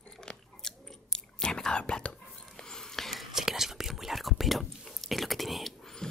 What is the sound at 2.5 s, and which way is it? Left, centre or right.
Whispering, centre.